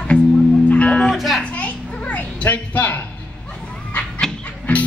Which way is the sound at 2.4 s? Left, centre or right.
Left.